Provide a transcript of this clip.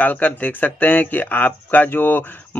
डालकर देख सकते हैं कि आपका जो।